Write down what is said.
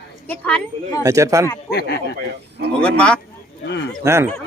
7,000 ให้ 7,000 เอาเงินมา นั่น